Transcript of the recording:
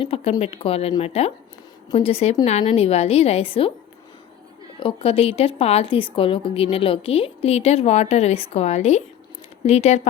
పక్కన పెట్టుకోవాలన్నమాట. కొంచెంసేపు నాననివ్వాలి రైసు. 1 లీటర్ పాలు తీసుకోవాలి ఒక గిన్నెలోకి. లీటర్ వాటర్ వేసుకోవాలి. లీటర్.